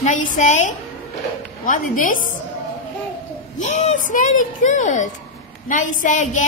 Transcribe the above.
Now you say, what is this? Yes, very good. Now you say again.